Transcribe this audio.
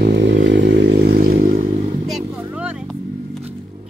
De colores.